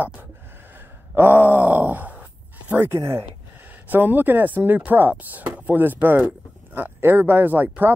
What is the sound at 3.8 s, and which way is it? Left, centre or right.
A woman's voice, right.